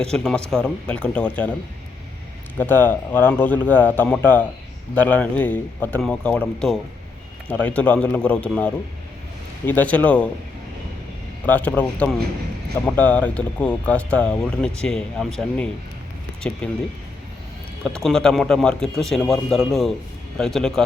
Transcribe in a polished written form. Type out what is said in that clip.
ప్రేక్షకులకు నమస్కారం. Welcome to our channel. గత వారం రోజులుగా టమోటా ధరలు అనేవి పతనం కావడంతో రైతులు ఆందోళనకు గురవుతున్నారు. ఈ దశలో రాష్ట్ర ప్రభుత్వం టమోటా రైతులకు కాస్త ఊరటనిచ్చే అంశాన్ని చెప్పింది. పత్తికొండ టమోటా మార్కెట్లో శనివారం ధరలు రైతులకు.